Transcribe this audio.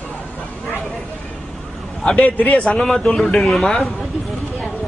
அப்படியே திரிய சன்னமா தூண்டி விட்டுங்கம்மா.